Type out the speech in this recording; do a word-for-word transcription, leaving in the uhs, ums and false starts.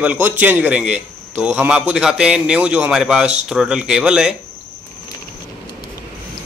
को चेंज करेंगे। तो हम आपको दिखाते हैं न्यू जो हमारे पास थ्रोटल केबल है।